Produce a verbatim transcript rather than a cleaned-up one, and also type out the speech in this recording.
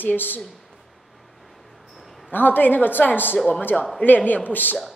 些事，然后对那个钻石，我们就恋恋不舍。